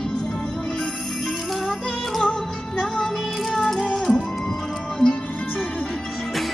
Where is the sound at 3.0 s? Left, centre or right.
Centre.